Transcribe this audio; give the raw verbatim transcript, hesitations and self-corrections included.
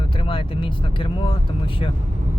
Тримайте міцно кермо, тому що.